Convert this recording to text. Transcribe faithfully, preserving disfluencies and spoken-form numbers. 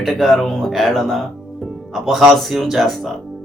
వెటకారం, హేళన, అపహాస్యం చేస్తారు.